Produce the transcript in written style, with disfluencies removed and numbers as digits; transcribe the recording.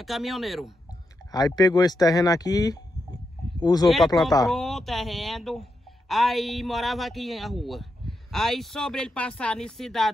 Caminhoneiro. Aí pegou esse terreno aqui, usou para plantar. Ele comprou o terreno, aí morava aqui na rua. Aí sobre ele passar na cidade.